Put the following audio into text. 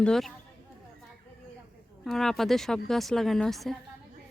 সুন্দর। আমার আপাদের সব গাছ লাগানো আছে।